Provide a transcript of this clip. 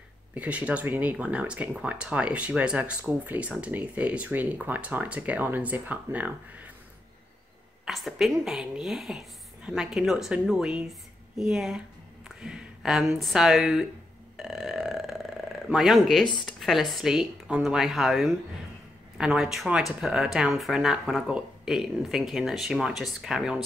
because she does really need one now. It's getting quite tight. If she wears her school fleece underneath it, it's really quite tight to get on and zip up now. That's the bin men, yes. They're making lots of noise, yeah. My youngest fell asleep on the way home, and I tried to put her down for a nap when I got in, thinking that she might just carry on.